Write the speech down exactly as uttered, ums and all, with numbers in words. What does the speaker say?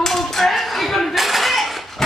Hello, friends, you're gonna visit?